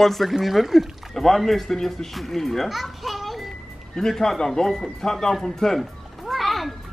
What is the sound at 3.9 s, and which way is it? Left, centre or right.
Speech, centre.